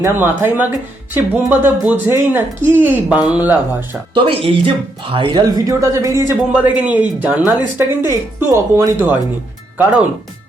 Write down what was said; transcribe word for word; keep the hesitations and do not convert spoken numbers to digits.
না মাথায় মাখে, সে বুম্বাদা বোঝেই না কি এই বাংলা ভাষা। তবে এই যে ভাইরাল ভিডিওটা যে বেরিয়েছে বুম্বাদাকে নিয়ে, এই জার্নালিস্টটা কিন্তু একটু অপমানিত হয়নি, কারণ।